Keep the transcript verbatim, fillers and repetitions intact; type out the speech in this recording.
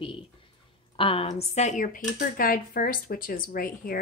B. Um, set your paper guide first, which is right here.